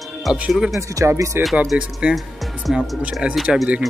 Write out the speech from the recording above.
अब शुरू करते हैं इसकी चाबी से। तो आप देख सकते हैं इसमें आपको कुछ ऐसी चाबी देखने।